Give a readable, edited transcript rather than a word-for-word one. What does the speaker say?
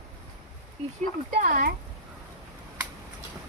पिशवी कुठं आहे?